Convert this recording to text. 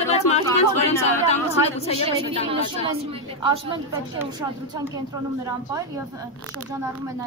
Մարդկանց, որոնց անվտանգությունը գուցե եւս վտանգված է։ Ասում են, պետք է ուշադրության կենտրոնում նրան պահել եւ շրջանառվում է։